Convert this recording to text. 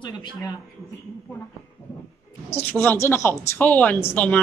这个皮啊，这厨房真的好臭啊，你知道吗？